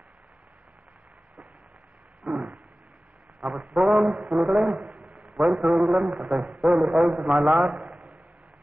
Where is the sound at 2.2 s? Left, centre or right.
Right.